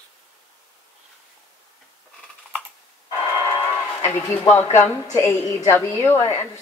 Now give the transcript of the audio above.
MVP, welcome to AEW. I understand.